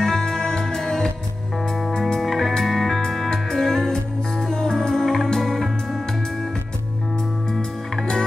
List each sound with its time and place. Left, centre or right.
0.0 s music: centre
2.0 s music: centre
2.2 s music: centre
7.9 s music: centre